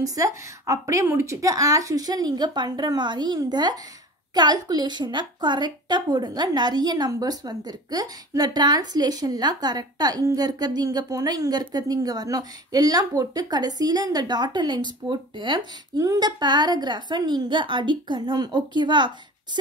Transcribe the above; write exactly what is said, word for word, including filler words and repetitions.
அப்படியே முடிச்சுட்டு as usual நீங்கள் பண்ணுற மாதிரி இந்த கால்குலேஷனை கரெக்டாக போடுங்க. நிறைய நம்பர்ஸ் வந்திருக்கு. இந்த டிரான்ஸ்லேஷன்லாம் கரெக்டாக இங்கே இருக்கிறது இங்கே போகணும், இங்கே இருக்கிறது இங்கே வரணும், எல்லாம் போட்டு கடைசியில் இந்த டாட்டர் லைன்ஸ் போட்டு இந்த பேராகிராஃபை நீங்கள் அடிக்கணும். ஓகேவா?